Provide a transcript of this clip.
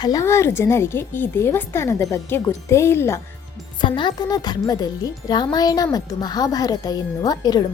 ಹಲವಾರು ಜನರಿಗೆ ಈ ದೇವಸ್ಥಾನದ ಬಗ್ಗೆ ಗೊತ್ತೇ ಇಲ್ಲ. ಸನಾತನ ಧರ್ಮದಲ್ಲಿ ರಾಮಾಯಣ ಮತ್ತು ಮಹಾಭಾರತ ಎನ್ನುವ ಎರಡು.